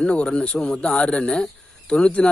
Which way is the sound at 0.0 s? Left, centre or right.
Left.